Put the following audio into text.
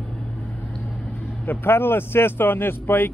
The pedal assist on this bike